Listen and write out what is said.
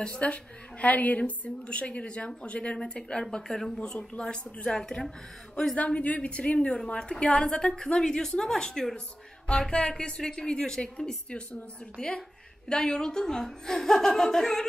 Arkadaşlar her yerim sim. Duşa gireceğim. Ojelerime tekrar bakarım. Bozuldularsa düzeltirim. O yüzden videoyu bitireyim diyorum artık. Yarın zaten kına videosuna başlıyoruz. Arka arkaya sürekli video çektim istiyorsunuzdur diye. Birden yoruldun mu? Çok.